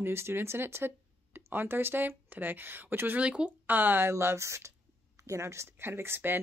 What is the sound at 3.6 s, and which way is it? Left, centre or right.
Speech, right.